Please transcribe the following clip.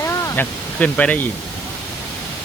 ยังขึ้นไปได้อีก